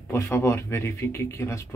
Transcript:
Por favor, verifique que las